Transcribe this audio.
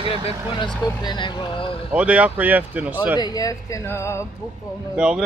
Zagreb je puno skuplje nego ovde. Ovde je jako jeftino sve. Ovde je jeftino, bukvalno. Beograd.